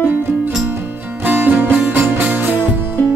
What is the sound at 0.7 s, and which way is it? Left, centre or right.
Music, right.